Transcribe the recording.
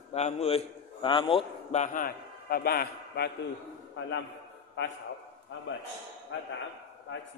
30, 31, 32, 33, 34, 35, 36, 37, 38, 39.